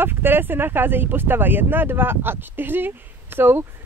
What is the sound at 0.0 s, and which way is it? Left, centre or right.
Speech, right.